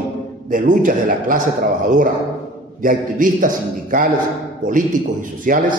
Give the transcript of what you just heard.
De luchas de la clase trabajadora, de activistas sindicales, políticos y sociales.